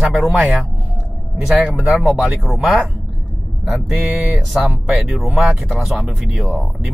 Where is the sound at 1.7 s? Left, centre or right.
Centre.